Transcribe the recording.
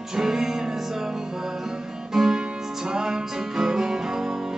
Dream is over, it's time to go home.